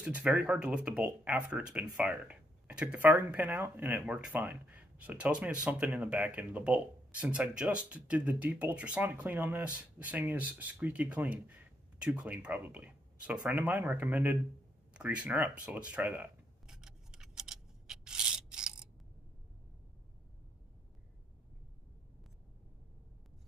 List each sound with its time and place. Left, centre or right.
0.0 s speech: centre
4.1 s speech: centre
16.6 s a sound: centre